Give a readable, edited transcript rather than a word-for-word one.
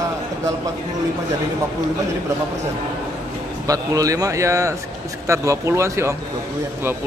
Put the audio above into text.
Tegal 45 jadi 55 jadi berapa persen? 45 ya sekitar 20-an sih Om. 20 ya? 20.